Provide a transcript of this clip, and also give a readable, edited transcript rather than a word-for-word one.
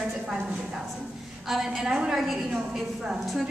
At 500,000. And I would argue, if 200.